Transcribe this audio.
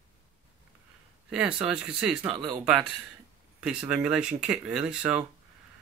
Yeah, so as you can see, it's not a little bad piece of emulation kit really. So.